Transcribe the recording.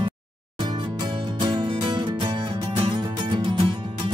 (no speech)